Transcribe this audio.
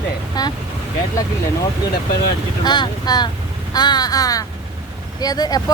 ആ. കാറ്റലോഗില്ലേ, നോട്ടുകൾ എപ്പോഴും അടിച്ചിട്ടുള്ളത്. ആ ആ ആ ആ ഏത് എപ്പോ?